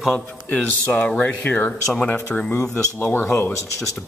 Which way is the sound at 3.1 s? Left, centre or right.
Left.